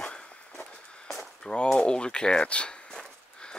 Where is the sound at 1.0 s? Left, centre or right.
Centre.